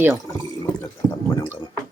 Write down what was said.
Nag-iimot, nagtatampo ng kamo.